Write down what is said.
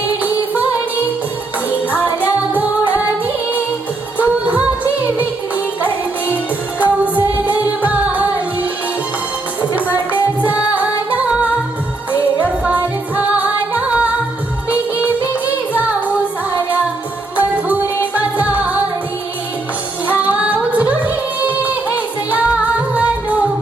फणी निघाल्या गवळणी, दुधाची विक्री करते कंस दरबारी. झटपट चला, वेळ फार झाला, बिगी बिगी जाऊ साऱ्या मथुरे बाजारी. घ्या उचलून हे सयानो.